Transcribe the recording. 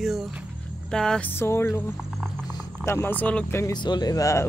Está solo. Está más solo que mi soledad.